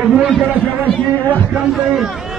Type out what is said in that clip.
گرون سره شاباش، وخت کم دی.